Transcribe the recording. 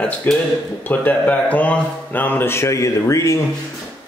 That's good. We'll put that back on. Now I'm going to show you the reading.